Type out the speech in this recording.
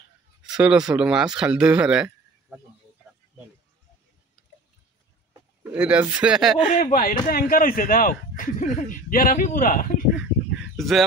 ছোট ছোট মাছ খালি দুই পারে। এটা ওরে ভাই, এটা তো অ্যাঙ্কার হইছে, দাও গেরাফি পুরা। যে।